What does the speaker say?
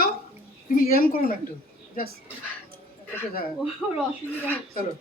তুমি এম করো না একটু, জাস্ট। ওর অসুবিধা হচ্ছে। চলো।